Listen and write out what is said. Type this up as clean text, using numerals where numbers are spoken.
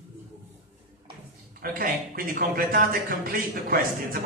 Ok, quindi completate, complete the questions.